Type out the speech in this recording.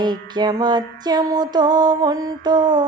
ఐక్యమత్యముతో ఉంటూ.